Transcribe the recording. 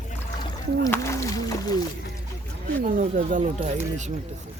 ওই নৌকা জালোটা ইলিশ মারতেছে।